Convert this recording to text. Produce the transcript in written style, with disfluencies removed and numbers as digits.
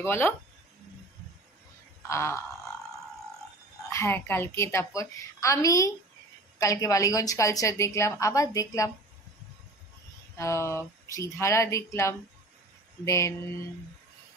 বলো। হ্যাঁ, কালকে। তারপর আমি কালকে বালিগঞ্জ কালচার দেখলাম, আবার দেখলাম ত্রিধারা দেখলাম, দেন।